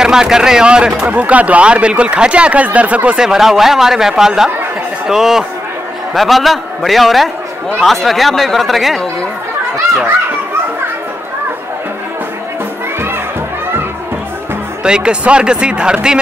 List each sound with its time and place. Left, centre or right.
0.0 s speech: centre
3.2 s speech: centre
14.8 s speech: centre